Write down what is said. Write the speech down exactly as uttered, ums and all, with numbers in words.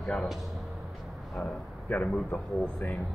Gotta, uh, gotta move the whole thing.